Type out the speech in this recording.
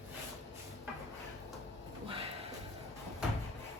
Ой.